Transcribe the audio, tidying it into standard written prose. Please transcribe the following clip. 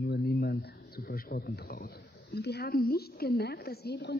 Nur niemand zu verspotten traut. Und die haben nicht gemerkt, dass Hebron